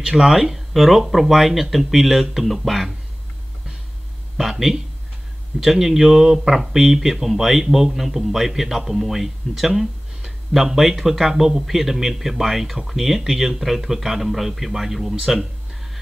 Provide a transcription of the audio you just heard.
ឆ្លើយរកប្រវែងអ្នកទាំងពីរលើកទំនប់បាន។ បាទនេះអញ្ចឹងយើងយក7ភាគ8បូកនឹង8ភាគ16។ អញ្ចឹងដើម្បីធ្វើការបូកភាគដែលមានភាគបែងខុសគ្នា គឺយើងត្រូវធ្វើការតម្រូវភាគបែងរួមសិន។